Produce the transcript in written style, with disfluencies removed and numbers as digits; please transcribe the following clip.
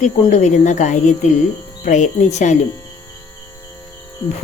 കൊണ്ടുവരുന്ന കാര്യത്തിൽ പ്രയത്നിച്ചാലും.